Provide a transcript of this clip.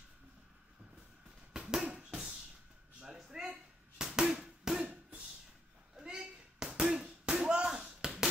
Balik straight. Balik. Dua.